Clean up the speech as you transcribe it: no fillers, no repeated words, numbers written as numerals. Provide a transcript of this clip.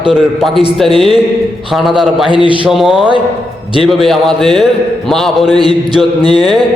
পাকিস্তানি হানাদার বাহিনীর সময় যেভাবে আমাদের মা বোনের ইজ্জত নিয়ে।